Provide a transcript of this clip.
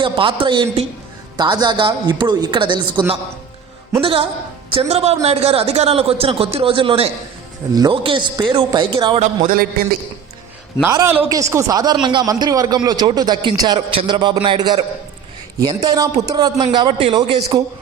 పాత్ర ఏంటి? తాజాగా ఇప్పుడు ఇక్కడ తెలుసుకుందాం. ముందుగా చంద్రబాబు నాయుడు గారు అధికారంలోకి వచ్చిన కొద్ది రోజుల్లోనే లోకేష్ పేరు పైకి రావడం మొదలెట్టింది. నారా లోకేష్కు సాధారణంగా మంత్రివర్గంలో చోటు దక్కించారు చంద్రబాబు నాయుడు గారు. ఎంతైనా పుత్రరత్నం కాబట్టి లోకేష్కు